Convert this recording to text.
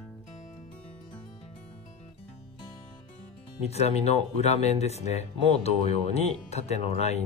三つ編みの裏面ですね、もう同様に縦のライン。